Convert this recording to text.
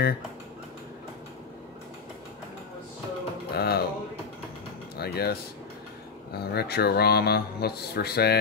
I guess. Retrorama, what's for sale.